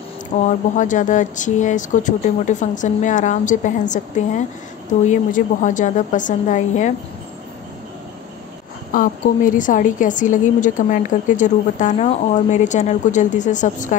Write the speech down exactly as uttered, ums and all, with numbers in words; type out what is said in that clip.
और बहुत ज़्यादा अच्छी है। इसको छोटे मोटे फंक्शन में आराम से पहन सकते हैं। तो ये मुझे बहुत ज़्यादा पसंद आई है। आपको मेरी साड़ी कैसी लगी मुझे कमेंट करके ज़रूर बताना और मेरे चैनल को जल्दी से सब्सक्राइब।